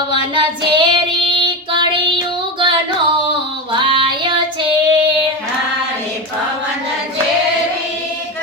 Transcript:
પવન ઝેરી કળિયુગનો વાય છે. હારે પવન ઝેરી.